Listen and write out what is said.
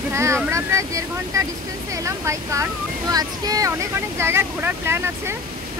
হ্যাঁ, আমরা প্রায় 1.5 ঘন্টা ডিস্টেন্সে এলাম বাই কার। তো আজকে অনেক অনেক জায়গায় ঘোরার প্ল্যান আছে।